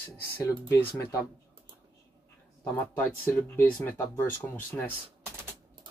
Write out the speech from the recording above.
C'est le biz meta. Dans ma tête, c'est le biz metaverse comme au SNES.